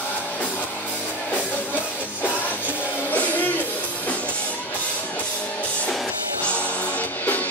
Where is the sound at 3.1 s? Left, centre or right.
Left.